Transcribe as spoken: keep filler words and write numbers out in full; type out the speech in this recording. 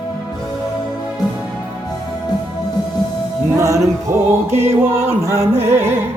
나는 보기 원하네.